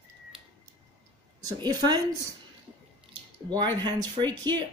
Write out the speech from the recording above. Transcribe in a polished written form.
Some earphones, wired hands-free kit.